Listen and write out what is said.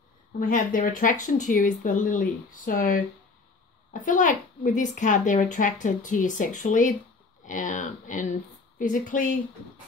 And we have their attraction to you is the lily. So I feel like with this card, they're attracted to you sexually and physically.